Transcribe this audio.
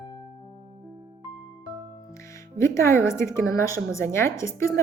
Вітаю вас, дітки, на нашому занятті з.